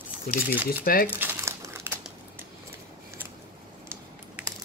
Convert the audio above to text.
Could it be this pack?